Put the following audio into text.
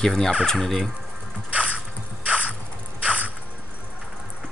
Given the opportunity.